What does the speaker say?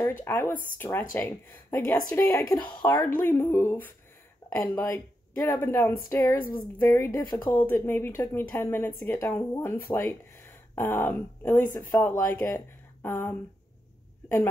I was stretching. Like yesterday, I could hardly move, and like get up and down stairs was very difficult. It maybe took me 10 minutes to get down one flight. At least it felt like it. And